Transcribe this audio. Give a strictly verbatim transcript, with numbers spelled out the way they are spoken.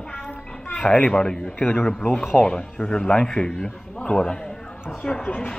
海里边的鱼，这个就是 blue cod，就是蓝鳕鱼做的。